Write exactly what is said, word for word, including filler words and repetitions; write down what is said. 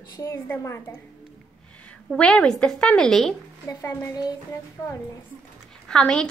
She is the mother. Where is the family? The family is in the forest. How many